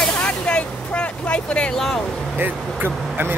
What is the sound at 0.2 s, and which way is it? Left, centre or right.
Vehicle, left.